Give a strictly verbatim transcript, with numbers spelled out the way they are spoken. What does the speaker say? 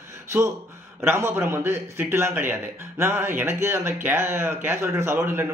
So Ramapuram வந்து ஸ்ட்ரிக்ட்டுலாம் கிடையாது. நான் எனக்கு அந்த K casual dress allowed இல்லைன்னு.